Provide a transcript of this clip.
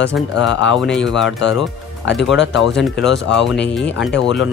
ఆవు నెయ్యి వాడతారు. అది కూడా 1000 కిలోస్ ఆవు నెయ్యి. అంటే ఊర్లో.